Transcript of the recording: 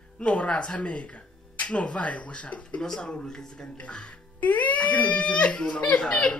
No, ra tshameka. No, vae go shapa. No sa re o lotletse ka ntle. Ke ne ke itse re tlo nwa bojalwa.